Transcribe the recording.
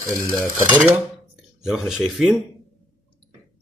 الكابوريا زي ما إحنا شايفين.